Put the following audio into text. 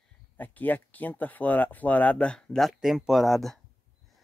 Aqui é a quinta florada da temporada.